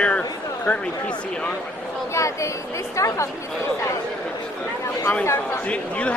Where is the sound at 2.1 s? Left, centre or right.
Left.